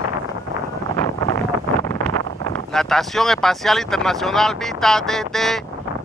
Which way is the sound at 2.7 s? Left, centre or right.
Centre.